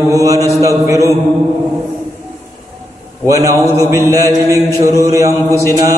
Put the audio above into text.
Wa nastaghfiruh wa na'udzu billahi min shururi anfusina.